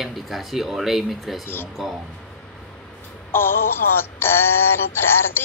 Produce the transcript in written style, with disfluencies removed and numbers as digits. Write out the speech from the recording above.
Yang dikasih oleh imigrasi Hong Kong. Oh, ngoten. Berarti.